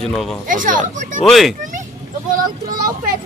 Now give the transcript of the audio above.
De novo, rapaziada. Oi! Eu vou logo trollar o Petro.